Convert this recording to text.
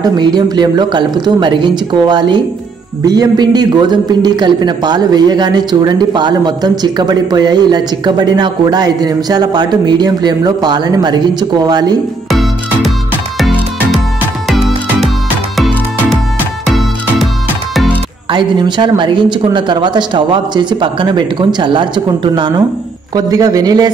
Medium ఫ్లేమ్లో కలుపుతూ మరిగించుకోవాలి. బియ్యం పిండి గోధుమ పిండి కలిపిన పాలు వేయగానే చూడండి పాలు మొత్తం చిక్కబడిపోయాయి. ఇలా చిక్కబడినా కూడా 5 నిమిషాల పాటు మీడియం ఫ్లేమ్లో పాలని మరిగించుకోవాలి. 5 నిమిషాలు మరిగించుకున్న తర్వాత స్టవ్ ఆఫ్ చేసి పక్కన పెట్టుకొని చల్లార్చుకుంటున్నాను. కొద్దిగా వెనిలా.